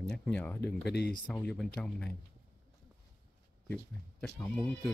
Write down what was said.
Nhắc nhở đừng có đi sâu vô bên trong này. Kiểu này, chắc họ muốn tôi.